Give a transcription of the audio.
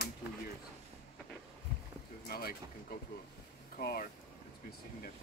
2 years. So it's not like you can go to a car that's been sitting there.